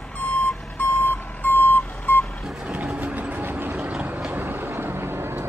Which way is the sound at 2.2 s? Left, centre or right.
Centre.